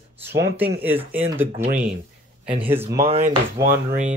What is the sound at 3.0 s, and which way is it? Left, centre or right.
Speech, right.